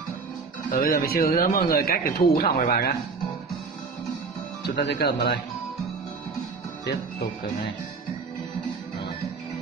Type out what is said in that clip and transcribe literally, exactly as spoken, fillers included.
Rồi bây giờ mình sẽ hướng dẫn mọi người cách để thu cái thòng này vào nhá. Chúng ta sẽ cầm vào đây, tiếp tục cầm này. Rồi.